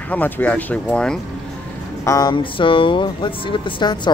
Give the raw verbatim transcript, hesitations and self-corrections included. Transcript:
How much we actually won. Um, so let's see what the stats are.